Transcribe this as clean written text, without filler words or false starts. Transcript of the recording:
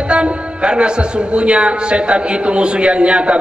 Setan, karena sesungguhnya setan itu musuh yang nyata.